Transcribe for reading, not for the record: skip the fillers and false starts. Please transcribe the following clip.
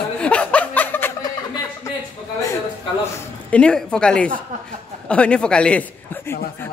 Image, vokalis harus kalem. Ini vokalis. Oh, ini vokalis. Salah.